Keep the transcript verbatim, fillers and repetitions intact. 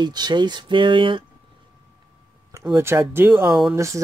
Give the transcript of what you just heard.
Chase variant, which I do own. This is